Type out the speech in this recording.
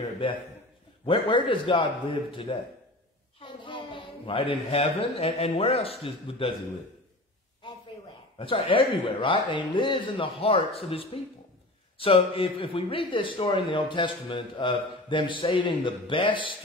At Bethany. Where does God live today? In heaven. Right, in heaven. And where else does he live? Everywhere. That's right, everywhere, right? And he lives in the hearts of his people. So if we read this story in the Old Testament of them saving the best